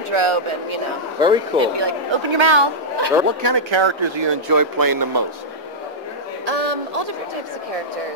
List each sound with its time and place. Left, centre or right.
0.1 s speech: right
1.2 s speech: centre
1.6 s speech: right
4.5 s speech: right